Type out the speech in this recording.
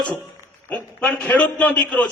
છું, હું પણ ખેડૂતનો દીકરો.